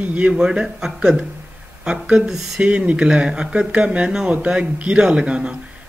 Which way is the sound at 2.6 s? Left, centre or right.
Centre.